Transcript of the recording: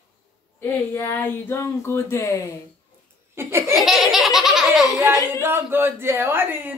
Hey, yeah, you don't go there. Hey, yeah, you don't go there. What did you